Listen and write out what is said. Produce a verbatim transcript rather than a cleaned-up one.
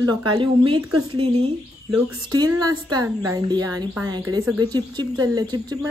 लोकांली उमेद कसली न्ही, लोक स्टील नाचतात दांडिया आनी पांया कडेन सगळे चिपचीप जाल्ले, चिपचीप.